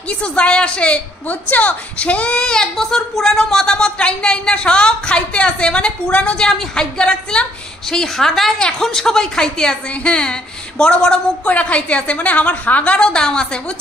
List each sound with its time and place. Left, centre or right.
0.1 s a woman's voice: centre